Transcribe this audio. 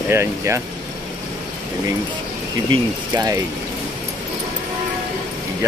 Ayan siya. Si Ming Sky. Si